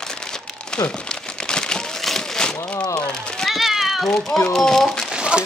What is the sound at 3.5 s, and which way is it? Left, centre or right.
Cat, centre.